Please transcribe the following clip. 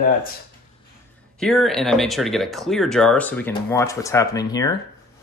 That here, and I made sure to get a clear jar so we can watch what's happening here.